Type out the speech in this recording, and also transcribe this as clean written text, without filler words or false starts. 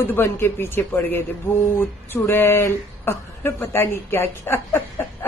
बन के पीछे पड़ गए थे, भूत, चुड़ैल और पता नहीं क्या क्या।